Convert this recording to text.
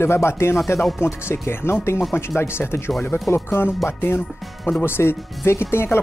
Vai batendo até dar o ponto que você quer. Não tem uma quantidade certa de óleo. Vai colocando, batendo. Quando você vê que tem aquela